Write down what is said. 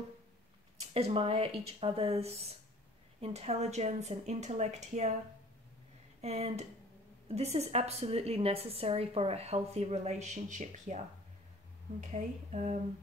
Admire each other's intelligence and intellect here. And this is absolutely necessary for a healthy relationship here. Okay.